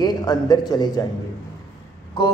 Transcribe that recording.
अंदर चले जाएंगे।